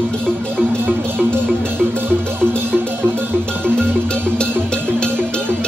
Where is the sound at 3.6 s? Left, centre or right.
Left.